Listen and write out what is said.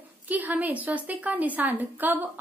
कि हमें स्वस्तिक का निशान कब